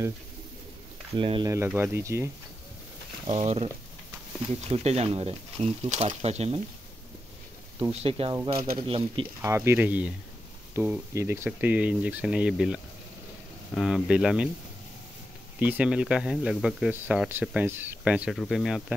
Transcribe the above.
लगवा दीजिए। और जो छोटे जानवर हैं उनको 5-5 ml। तो उससे क्या होगा, अगर लंपी आ भी रही है तो ये देख सकते हैं ये इंजेक्शन है, ये बेलामिल 30 ml का है, लगभग 60 से 65 रुपये में आता है।